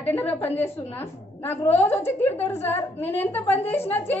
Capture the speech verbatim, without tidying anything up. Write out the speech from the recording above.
అటెండర్గా పనిచేస్తున్నా. నాకు రోజు వచ్చి తిడతారు సార్. నేను ఎంత పని చేసినా.